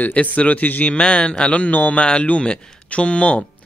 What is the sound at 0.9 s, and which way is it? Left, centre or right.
A man's voice, centre.